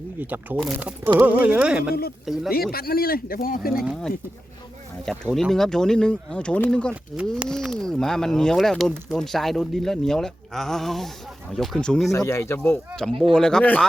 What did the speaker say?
จับโชว์หน่อยนะครับเอ้ยเอ้ยมันตื่นแล้ว นี่ปัดมานี่เลย เดี๋ยวผมเอาขึ้นเลย จับโชว์นิดนึงครับโชว์นิดนึงเอาโชว์นิดนึงก่อนเออมามันเหนียวแล้วโดนทรายโดนดินแล้วเหนียวแล้ว อ้าว เอายกขึ้นสูงนิดนึงครับ ใหญ่จัมโบ้ จัมโบ้เลยครับ